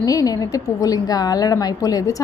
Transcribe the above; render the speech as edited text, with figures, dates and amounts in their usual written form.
నేనైతే పువ్వులు ఇంకా అల్లడం అయిపోలేదు.